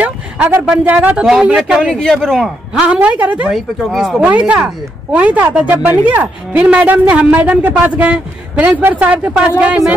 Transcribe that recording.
अगर बन जाएगा तो आपने क्यों नहीं किया फिर वहाँ? हाँ, हम वही कर रहे थे, वहीं पे, क्योंकि इसको वही था। तो जब बन गया फिर मैडम ने, हम मैडम के पास गए, प्रिंसिपल साहब के पास गए।